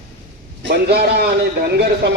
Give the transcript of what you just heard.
बंजारा आणि धनगर समाज।